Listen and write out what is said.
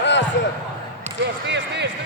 Раз. Все, жди, жди, жди.